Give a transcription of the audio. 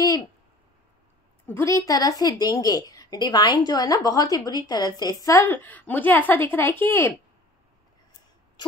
बुरी तरह से देंगे। डिवाइन जो है ना बहुत ही बुरी तरह से। सर मुझे ऐसा दिख रहा है कि।